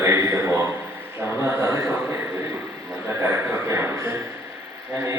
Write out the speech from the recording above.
ചെയ്തപ്പോൾ നമ്മൾ ആ കഥയൊക്കെ okay, very good, നല്ല ക്യാരക്ടറൊക്കെയാണ്. പക്ഷേ ഞാൻ.